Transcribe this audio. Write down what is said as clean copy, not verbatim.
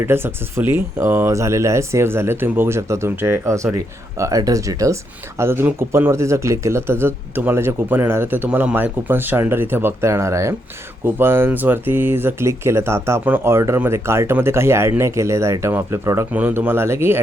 Details successfully झालेले आहे, save झाले. तुम्ही बघू शकता तुमचे, sorry, address details. आता तुम्ही कुपनवरती जर क्लिक केलं तर जर तुम्हाला जे कुपन येणार आहे ते तुम्हाला माय कुपन्सच्या अंडर इथे बघता येणार आहे. कुपन्सवरती जर क्लिक केलं तर आता आपण ऑर्डरमध्ये, कार्टमध्ये काही ॲड नाही केले आहेत आयटम आपले प्रोडक्ट, म्हणून तुम्हाला आलं की.